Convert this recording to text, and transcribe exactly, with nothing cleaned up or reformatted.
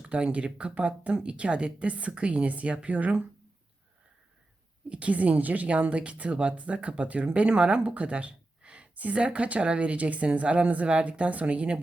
Girip kapattım. iki adet de sıkı iğnesi yapıyorum. iki zincir, yandaki tığ battı da kapatıyorum. Benim aram bu kadar. Sizler kaç ara vereceksiniz? Aranızı verdikten sonra yine